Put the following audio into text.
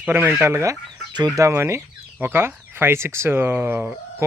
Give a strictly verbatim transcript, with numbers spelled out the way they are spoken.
ఎక్స్పెరిమెంటల్గా చూద్దామని ఒక five six.